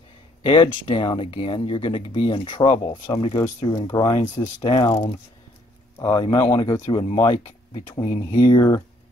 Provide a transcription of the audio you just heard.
edge down again, you're going to be in trouble. If somebody goes through and grinds this down, you might want to go through and mic between here